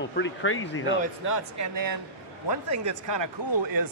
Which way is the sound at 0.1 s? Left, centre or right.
Centre.